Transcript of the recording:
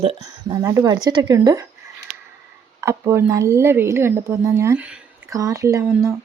നന്നായിട്ട് പഠിച്ചിട്ടൊക്കെ ഉണ്ട്. അപ്പോൾ നല്ല വെയിൽ കണ്ടപ്പോൾ എന്നാൽ ഞാൻ കാറെല്ലാം ഒന്ന്.